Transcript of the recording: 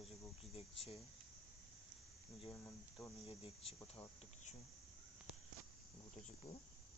চিকু কি দেখছে, নিজের মধ্যেও নিজে দেখছে কোথাও একটা কিছু। ভূত চিকু।